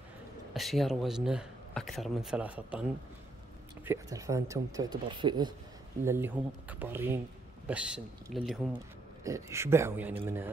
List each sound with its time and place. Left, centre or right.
0.6 s speech: centre
3.8 s speech: centre